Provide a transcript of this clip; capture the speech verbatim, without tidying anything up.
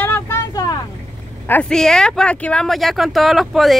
Así es, pues aquí vamos ya con todos los poderes.